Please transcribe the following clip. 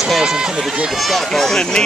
Pass intended to Jacob Scott. He's going to